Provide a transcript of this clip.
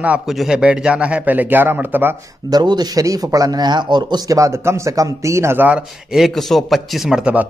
आपको जो है बैठ जाना है, पहले 11 मरतबा दरूद शरीफ पढ़ना है और उसके बाद कम से कम 3125 मरतबा।